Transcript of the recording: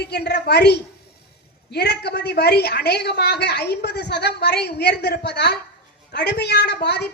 இருக்கின்ற வரி, இறக்குமதி வரி அநேகமாக 50% வரை உயர்ந்திருப்பதால் கடுமையான பாதிப்பு.